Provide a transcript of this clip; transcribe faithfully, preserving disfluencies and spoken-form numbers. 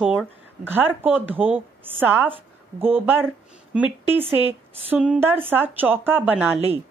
छोड़ घर को धो साफ गोबर मिट्टी से सुंदर सा चौका बना ले।